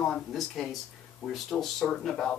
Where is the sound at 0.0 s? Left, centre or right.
Centre.